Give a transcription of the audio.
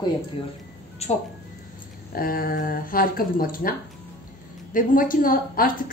Yapıyor. Çok harika bir makine. Ve bu makine artık.